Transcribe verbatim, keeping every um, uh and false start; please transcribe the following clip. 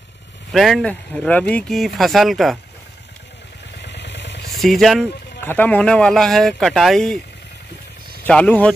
Friend, रबी की फसल का सीजन ख़त्म होने वाला है, कटाई चालू हो।